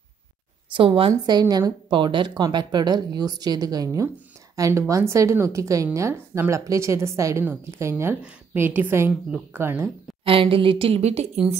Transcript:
So one side ഞാൻ compact powder use ചെയ്ത് കഴിഞ്ഞു. And one side നോക്കിക്കഴിഞ്ഞാൽ, നമ്മൾ അപ്ലൈ ചെയ്ത സൈഡ് നോക്കിക്കഴിഞ്ഞാൽ മേറ്റിഫൈങ് ലുക്കാണ്. And little bit.